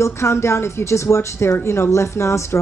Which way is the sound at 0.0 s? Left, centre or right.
Left.